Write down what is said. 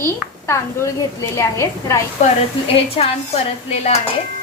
मी तांदूळ घेतलेले आहेत. राई परत हे छान परतलेलं आहे.